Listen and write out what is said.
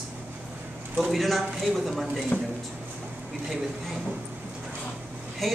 But we do not pay with a mundane note, we pay with pain. Pain.